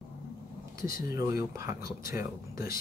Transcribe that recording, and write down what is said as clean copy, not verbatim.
这是 Royal Park Hotel 的。